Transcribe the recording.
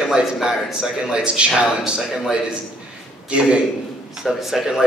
Light's marriage. Second Light's challenge. Second Light is giving. Second Light.